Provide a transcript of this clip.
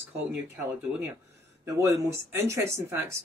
Called New Caledonia. Now, one of the most interesting facts